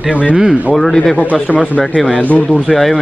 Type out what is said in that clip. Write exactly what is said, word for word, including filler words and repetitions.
हम्म already देखो customers बैठे हुए हैं, दूर दूर से आए हुए।